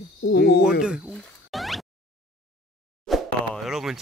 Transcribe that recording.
오, 안 돼. 여러분.